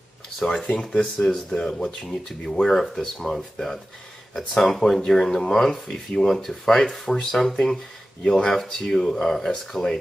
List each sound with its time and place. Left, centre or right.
0.4 s speech: centre
0.7 s speech: centre